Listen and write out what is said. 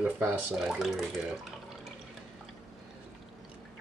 The fast side, there we go.